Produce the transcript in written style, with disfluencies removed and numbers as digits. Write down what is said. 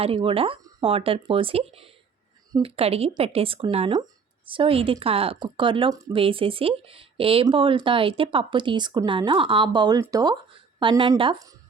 అది కూడా వాటర్ పోసి కడిగి పెట్టేసుకున్నాను. సో ఇది కుక్కర్లో వేసేసి ఏ బౌల్తో అయితే పప్పు తీసుకున్నానో ఆ బౌల్తో 1.5.